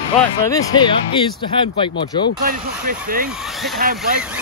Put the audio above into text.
Right, so this here is the handbrake module. Say it's not drifting, hit the handbrake.